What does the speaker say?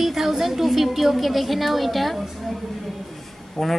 3250। ওকে, দেখে নাও এটা। 15।